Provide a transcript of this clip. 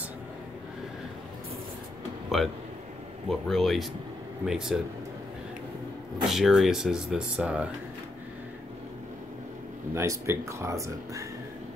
But what really makes it luxurious is this nice big closet.